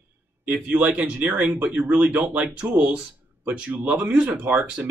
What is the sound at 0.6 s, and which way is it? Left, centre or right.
Speech, right.